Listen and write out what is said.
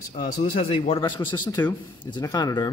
So this has a water vascular system too. It's an echinoderm.